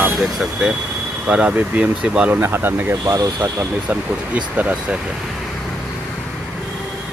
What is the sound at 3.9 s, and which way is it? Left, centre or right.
Speech, right.